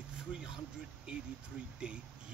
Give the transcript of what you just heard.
383 day.